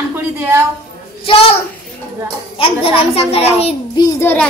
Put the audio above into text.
করি দেও। চল, এক ধরে আমি চান করে 20 ধরে।